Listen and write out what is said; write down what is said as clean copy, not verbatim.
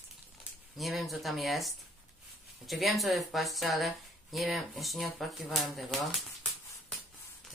Nie wiem, co tam jest. Znaczy wiem, co jest w paczce, ale nie wiem, jeszcze nie odpakiwałem tego.